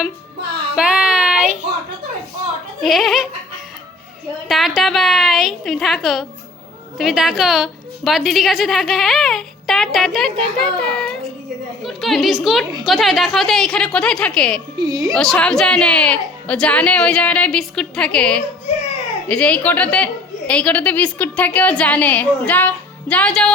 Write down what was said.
By, tata, by. তুমি থাকো, তুমি থাকো, বড়দিদির কাছে থাকো। হ্যাঁ, tata tata tata. Biscuit কই? বিস্কুট কোথায় দেখাও তো, এইখানে কোথায় থাকে? ও সব জানে, ও জানে ওই জায়গাটায় বিস্কুট থাকে। এই যে এই কোটোতে বিস্কুট থাকে, ও জানে। যাও যাও যাও।